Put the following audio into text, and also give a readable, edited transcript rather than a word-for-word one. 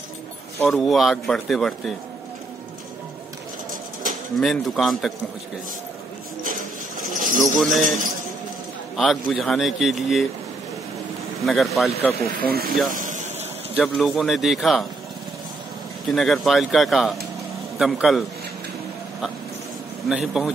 और वो आग बढ़ते बढ़ते मेन दुकान तक पहुंच गई। लोगों ने आग बुझाने के लिए नगर पालिका को फ़ोन किया। जब लोगों ने देखा कि नगर पालिका का दमकल नहीं पहुंच।